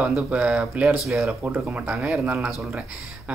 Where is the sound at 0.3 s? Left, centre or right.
Centre.